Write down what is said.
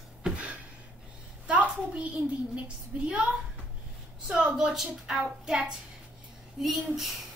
That will be in the next video. So go check out that link.